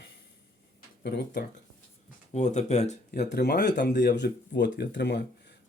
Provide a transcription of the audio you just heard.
Тепер вот так. Вот опять. Я тримаю там, де я вже. Вот, я тримаю.